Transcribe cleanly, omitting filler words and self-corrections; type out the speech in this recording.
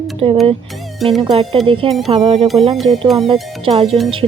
তো এবার মেনু কার্ডটা দেখে আমি খাবার অর্ডার করলাম। যেহেতু আমরা চারজন ছিলাম।